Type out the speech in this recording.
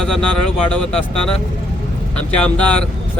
नारळ वाढवत असताना आमचे आमदार.